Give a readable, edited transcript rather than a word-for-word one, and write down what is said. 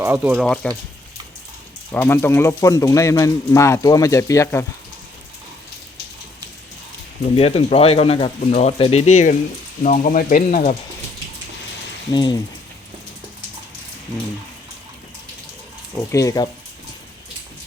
เอาตัวรอดครับ ว่ามันต้องลบพ้นตรงไหนมันมาตัวไม่ใจเปียกครับ ลุงเดียตึงปล่อยเขานะครับบนรอดแต่ดีๆน้องก็ไม่เป็นนะครับ นี่ โอเคครับ